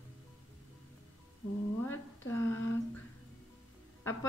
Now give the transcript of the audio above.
Вот так. А